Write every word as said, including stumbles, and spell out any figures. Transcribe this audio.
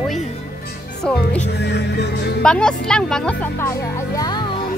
Uy, sorry. Bangos lang, bangos lang tayo. Ayan.